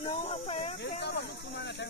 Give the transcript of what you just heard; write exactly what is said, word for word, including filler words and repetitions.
Não, Rafael. Ele tava junto com nós na terra.